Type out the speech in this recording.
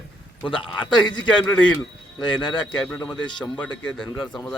पण आता ही जी कॅबिनेट येईल, येणाऱ्या कॅबिनेटमध्ये 100% धनगर समाजाला.